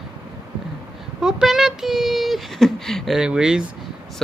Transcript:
Oh, penalty! Anyways,